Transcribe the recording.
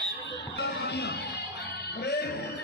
Parade.